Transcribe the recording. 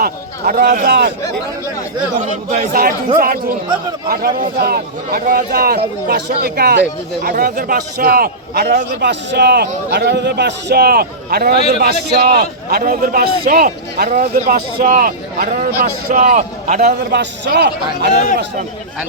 18,000, 4 June, 4 June, 18,000, 18,500 টাকা, 18,500, 18,500, 18,500, 18,500, 18,500, 18,500, 18,500, 18,500, 18,500, 18,500।